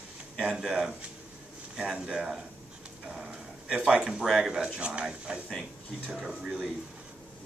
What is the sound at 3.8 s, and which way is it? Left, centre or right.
Speech, centre.